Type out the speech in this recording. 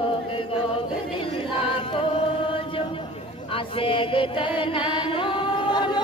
Aseg tenano.